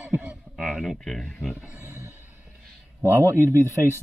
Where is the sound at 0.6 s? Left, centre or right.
Centre.